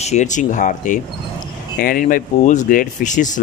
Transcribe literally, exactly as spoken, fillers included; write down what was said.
Sher चिंघाड़ते, and in my pools great fishes.